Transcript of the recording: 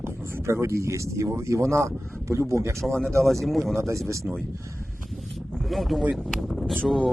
В природі є. І вона по-любому, якщо вона не дала зимою, вона дасть весною. Ну, думаю, що.